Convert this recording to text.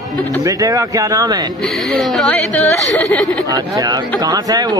बेटे का क्या नाम है? रोहित। अच्छा, कहाँ से है वो?